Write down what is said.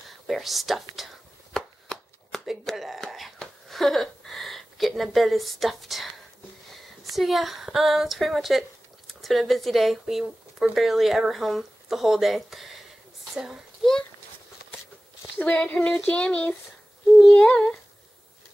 We are stuffed. Big belly. Getting a belly stuffed. So yeah, that's pretty much it. It's been a busy day. We were barely ever home the whole day. So yeah. She's wearing her new jammies. Yeah.